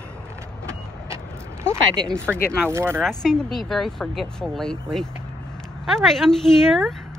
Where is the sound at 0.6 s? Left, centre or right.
Right.